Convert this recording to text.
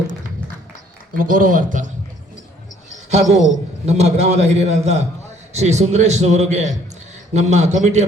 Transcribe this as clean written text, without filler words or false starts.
ನಮ್ಮ ಗೌರವಾರ್ಥ ಹಾಗೂ ನಮ್ಮ ಗ್ರಾಮದ ಹಿರಿಯರಾದ ಶ್ರೀ ಸುಂದರೇಶ್ ಅವರಿಗೆ ನಮ್ಮ ಕಮಿಟಿಯ.